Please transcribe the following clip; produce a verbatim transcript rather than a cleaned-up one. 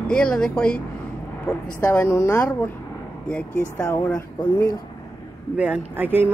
Ella la dejó ahí porque estaba en un árbol y aquí está ahora conmigo. Vean, aquí hay más.